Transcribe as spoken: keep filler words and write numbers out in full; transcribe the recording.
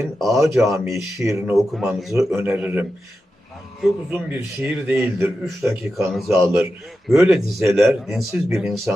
Ağa Camii şiirini okumanızı öneririm. Çok uzun bir şiir değildir, üç dakikanızı alır. Böyle dizeler dinsiz bir insan.